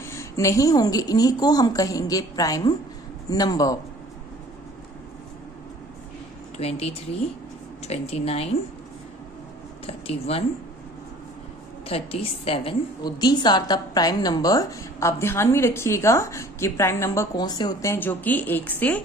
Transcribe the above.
नहीं होंगे, इन्हीं को हम कहेंगे prime number. 23, 29, 31, 37। These are the prime number. आप ध्यान में रखिएगा कि प्राइम नंबर कौन से होते हैं जो कि 1 से।